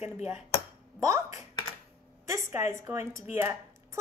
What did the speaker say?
Going to be a bonk. This guy's going to be a